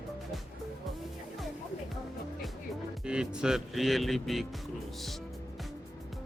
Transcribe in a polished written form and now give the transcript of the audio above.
It's a really big cruise.